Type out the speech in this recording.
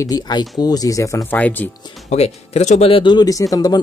Di iQOO Z7 5G. Oke, kita coba lihat dulu di sini teman-teman.